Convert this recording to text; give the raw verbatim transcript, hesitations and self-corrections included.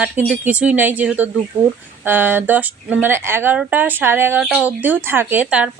কিন্তু কিছুই নাই, যেহেতু দুপুর দশ মানে এগারোটা সাড়ে এগারোটা অবধিও থাকে। তারপর।